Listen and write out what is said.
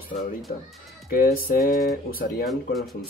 Mostrar ahorita, que se usarían con la función.